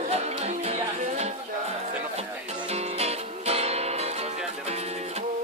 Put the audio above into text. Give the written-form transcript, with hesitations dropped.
(no speech)